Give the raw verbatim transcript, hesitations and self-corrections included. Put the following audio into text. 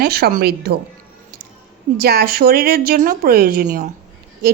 সমৃদ্ধ, যা শরীরের জন্য প্রয়োজনীয়।